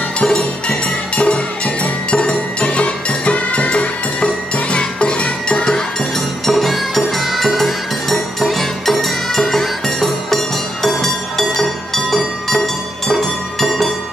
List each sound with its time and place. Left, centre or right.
1.1 s music: left
6.4 s music: centre